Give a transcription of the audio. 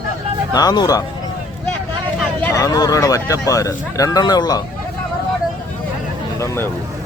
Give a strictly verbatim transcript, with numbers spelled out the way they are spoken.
നാന്നൂറാ? നാന്നൂറ് രൂപയുടെ വറ്റപ്പാര. രണ്ടെണ്ണേ ഉള്ള? രണ്ടെണ്ണേ ഉള്ളൂ.